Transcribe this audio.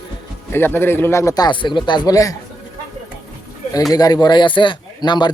এই যে আপনাদের এগুলো লাগলো তাস, এগুলো তাস বলে। এই যে গাড়ি বড়াই আছে, নাম্বার।